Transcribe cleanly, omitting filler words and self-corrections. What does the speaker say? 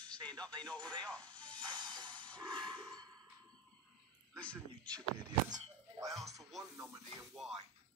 Stand up, they know who they are. Listen, you chip idiot. I asked for one nominee and why.